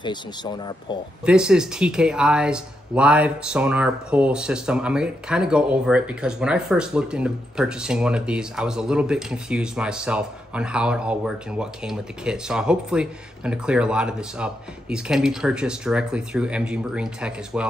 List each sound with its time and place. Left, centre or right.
0.0 s speech: centre
1.2 s speech: centre